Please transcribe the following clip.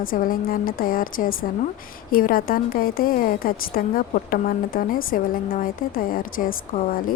శివలింగాన్ని తయారు చేశాను. ఈ వ్రతానికి అయితే ఖచ్చితంగా పుట్టమన్నుతోనే శివలింగం అయితే తయారు చేసుకోవాలి.